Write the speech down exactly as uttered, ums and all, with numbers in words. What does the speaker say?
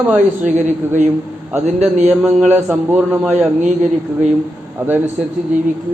സ്വീകരിക്കുകയും അതിന്റെ നിയമങ്ങളെ സമ്പൂർണ്ണമായി അംഗീകരിക്കുകയും അതനുസരിച്ച് ജീവിക്കുകയും.